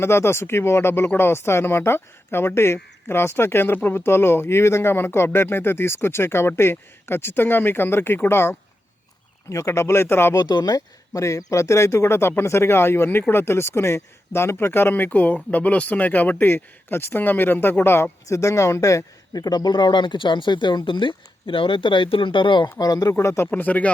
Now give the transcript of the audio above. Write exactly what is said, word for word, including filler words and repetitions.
అన్నదాత సుఖీభవ డబ్బులు కూడా వస్తాయన్నమాట. కాబట్టి రాష్ట్ర కేంద్ర ప్రభుత్వాలు ఈ విధంగా మనకు అప్డేట్ని అయితే తీసుకొచ్చాయి. కాబట్టి ఖచ్చితంగా మీకు అందరికీ కూడా ఈ యొక్క డబ్బులు అయితే రాబోతూ ఉన్నాయి. మరి ప్రతి రైతు కూడా తప్పనిసరిగా ఇవన్నీ కూడా తెలుసుకుని దాని ప్రకారం మీకు డబ్బులు వస్తున్నాయి. కాబట్టి ఖచ్చితంగా మీరంతా కూడా సిద్ధంగా ఉంటే మీకు డబ్బులు రావడానికి ఛాన్స్ అయితే ఉంటుంది. మీరు ఎవరైతే రైతులు ఉంటారో వారందరూ కూడా తప్పనిసరిగా.